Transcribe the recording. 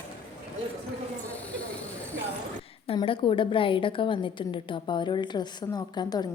നമ്മുടെ കൂടെ ബ്രൈഡൊക്കെ വന്നിട്ടുണ്ട് കേട്ടോ. അപ്പോൾ അവരോട് ഡ്രസ്സ് നോക്കാൻ തുടങ്ങി.